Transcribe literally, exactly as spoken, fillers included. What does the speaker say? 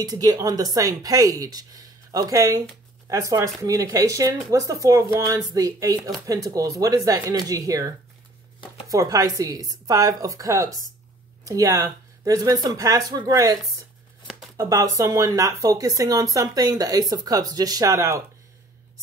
To get on the same page, okay? As far as communication, what's the Four of Wands, the Eight of Pentacles? What is that energy here for Pisces? Five of Cups. Yeah, there's been some past regrets about someone not focusing on something. The Ace of Cups just shout out.